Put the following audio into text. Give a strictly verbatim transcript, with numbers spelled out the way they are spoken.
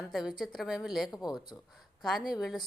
అంత విచిత్రమేమీ లేకపోవచ్చు. కానీ వీళ్ళు.